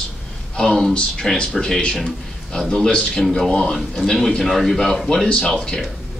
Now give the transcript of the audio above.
Homes, transportation, the list can go on. And then we can argue about what is healthcare.